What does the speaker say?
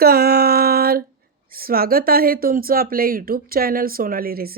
नमस्कार, स्वागत आहे तुमचं आपल्या यूट्यूब चॅनल सोनाली.